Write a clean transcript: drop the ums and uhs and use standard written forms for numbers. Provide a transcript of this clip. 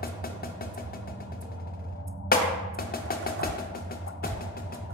(no speech)